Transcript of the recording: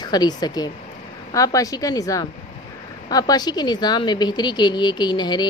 ख़रीद सकें। आबपाशी का निज़ाम। आबपाशी के निज़ाम में बेहतरी के लिए कई नहरें।